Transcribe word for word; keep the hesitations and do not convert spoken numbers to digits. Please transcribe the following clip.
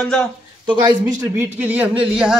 तो guys mister beat के लिए हमने लिया है।